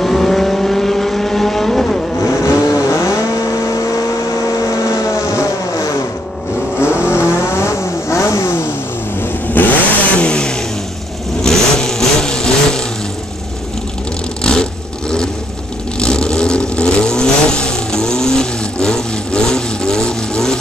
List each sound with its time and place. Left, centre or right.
0.0 s vehicle: centre
2.2 s vehicle: left
7.0 s vehicle: left
9.2 s vehicle: left; by 12.8 s centre
14.4 s vehicle: centre